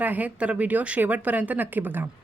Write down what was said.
आहे, तर व्हिडिओ शेवटपर्यंत नक्की बघा.